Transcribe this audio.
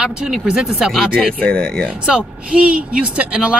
Opportunity presents itself, I'll take it. He did say that, yeah. So he used to, and a lot